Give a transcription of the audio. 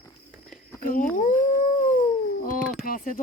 Oo, kasede.